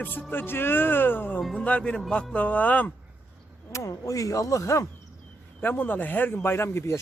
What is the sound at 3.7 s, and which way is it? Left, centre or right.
Speech, left.